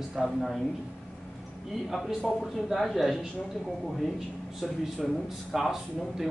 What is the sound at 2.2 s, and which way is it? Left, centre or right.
Speech, centre.